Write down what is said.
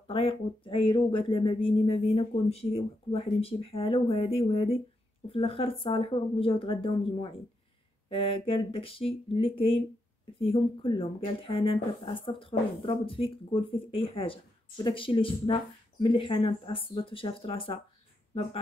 الطريق وتعايرو، وقالت لها ما بيني ما بينك ونمشي كل واحد يمشي بحاله وهادي وهادي، وفي الآخر تصالحوا وعقبوا جاو تغداو مجموعين. قالت داكشي اللي كاين فيهم كلهم. قالت حنان كتعصب تخرج تضرب فيك تقول فيك اي حاجة، وداكشي اللي شفنا ملي حنان تعصبت وشافت راسها ما بقى.